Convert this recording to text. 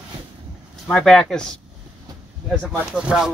My back isn't much of a problem.